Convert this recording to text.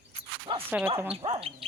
Sara tama.